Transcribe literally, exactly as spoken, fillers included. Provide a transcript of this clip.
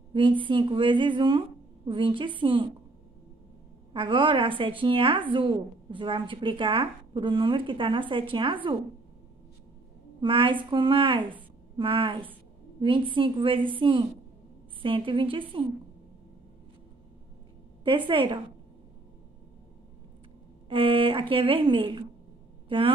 vinte e cinco vezes um, vinte e cinco. Agora, a setinha é azul. Você vai multiplicar por o número que tá na setinha azul. Mais com mais, mais. vinte e cinco vezes cinco, cento e vinte e cinco. Terceiro, ó. É, aqui é vermelho. Então,